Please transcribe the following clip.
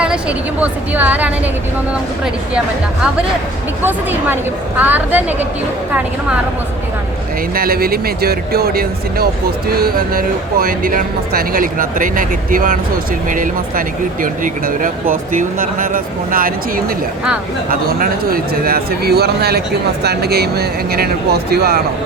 ശരിക്കും പോസിറ്റീവ്, ആരാണ് നെഗറ്റീവ് എന്നൊന്നും നമുക്ക് പ്രെഡിക്റ്റ് ചെയ്യാൻ പറ്റില്ല. അവർ ബിഗ് ബോസ് തീരുമാനിക്കും ആരുടെ നെഗറ്റീവ് കാണിക്കണം, ആരുടെ പോസിറ്റീവ് കാണിക്കണം. ഈ നിലവിൽ മെജോറിറ്റി ഓഡിയൻസിന്റെ ഓപ്പോസിറ്റ് എന്നൊരു പോയിന്റിലാണ് മസ്താനി കളിക്കുന്നത്. അത്രയും നെഗറ്റീവാണ് സോഷ്യൽ മീഡിയയിൽ മസ്താനിക്ക് കിട്ടിക്കൊണ്ടിരിക്കുന്നത്. ഒരു പോസിറ്റീവ് എന്ന് പറഞ്ഞ റെസ്പോണ്ട് ആരും ചെയ്യുന്നില്ല. അതുകൊണ്ടാണ് ചോദിച്ചത്, as A viewer എന്ന നിലയ്ക്ക് മസ്താനിന്റെ ഗെയിം എങ്ങനെയാണ്, പോസിറ്റീവ് ആണോ?